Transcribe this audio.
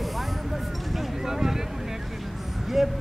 By number 2 के ऊपर ये।